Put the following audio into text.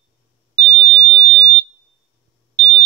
(no speech)